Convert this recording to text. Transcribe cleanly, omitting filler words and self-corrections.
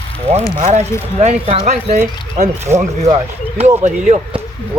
ભોંગ મારા છે પીવાની કાંગા લઈ અને ભોંગ પીવા પીવો પછી લ્યો.